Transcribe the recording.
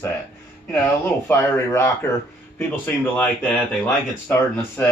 Set. You know, a little fiery rocker. People seem to like that. They like it starting the set.